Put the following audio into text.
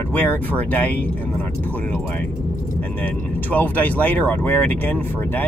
I'd wear it for a day and then I'd put it away. And then 12 days later, I'd wear it again for a day.